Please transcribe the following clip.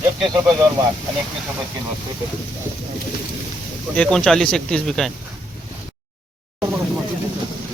31 रुपये दोन मार आणि 21 रुपये 3 मार. 39, 31 बिकाय.